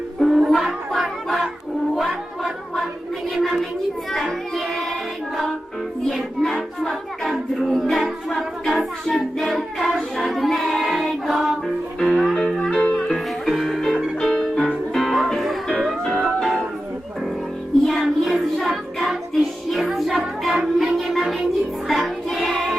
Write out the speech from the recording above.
Ua, kła, kła, ua, kła, kła, my nie mamy nic takiego. Jedna człapka, druga człapka, skrzydełka żadnego. Jam jest żabka, tyś jest żabka, my nie mamy nic takiego.